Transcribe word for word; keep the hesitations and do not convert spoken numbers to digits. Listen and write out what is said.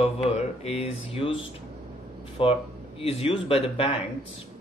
Cover is used for is used by the banks.